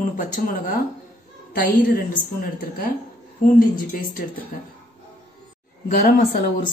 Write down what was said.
3 பச்சை மிளகா, தயிர் 2 ஸ்பூன் எடுத்திருக்கேன், பூண்டு இஞ்சி பேஸ்ட் எடுத்திருக்கேன், கரம் மசாலா 1.